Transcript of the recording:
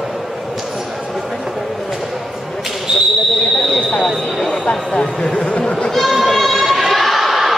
Porque el otro día también estaba así, ¿qué le pasa?